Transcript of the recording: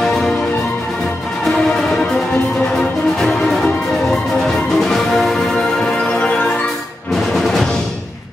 (no speech)